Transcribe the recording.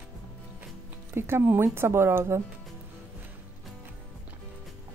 Fica muito saborosa.